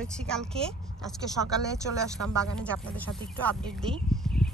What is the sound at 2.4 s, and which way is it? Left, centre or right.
Speech, centre.